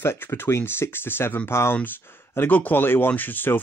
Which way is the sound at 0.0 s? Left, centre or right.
Left.